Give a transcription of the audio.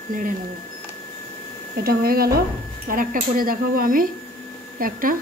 নেড়ে নেব। এটা হয়ে গেল। আর একটা করে দেখাবো আমি একটা।